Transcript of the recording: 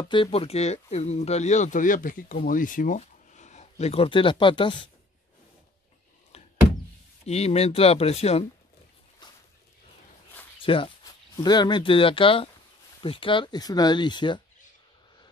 Porque en realidad el otro día pesqué comodísimo. Le corté las patas y me entra a presión. O sea, realmente de acá pescar es una delicia.